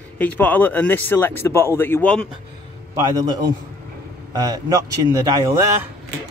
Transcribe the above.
Each bottle, and this selects the bottle that you want by the little notch in the dial there.